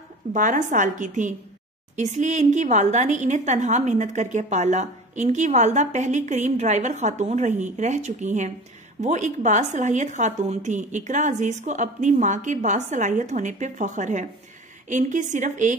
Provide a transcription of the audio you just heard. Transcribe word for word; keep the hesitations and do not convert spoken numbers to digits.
बारह साल की थी, इसलिए इनकी वालदा ने इन्हें तन्हा मेहनत करके पाला। इनकी वालदा पहली करीम ड्राइवर खातून रही रह चुकी हैं। वो एक बासलाहियत खातून थी। इकरा अजीज़ को अपनी माँ के बासलाहियत होने पे फ़ख्र है। इनकी सिर्फ एक।